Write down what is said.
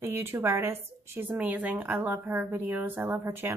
The YouTube artist. She's amazing. I love her videos. I love her channel.